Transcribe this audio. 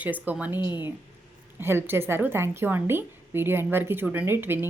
చేసుకోమని హెల్ప్ చేశారు. Thank you అండి. వీడియో ఎండ్ వరకు చూడండి. ట్విన్నింగ్.